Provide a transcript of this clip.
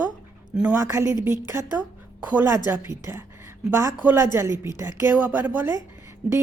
নোয়াখালীর বিখ্যাত খোলাজা পিঠা বা খোলা জালি পিঠা, কেউ আবার বলে।